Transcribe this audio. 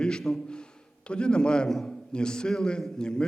Грішну, тоді не маємо ні сили, ні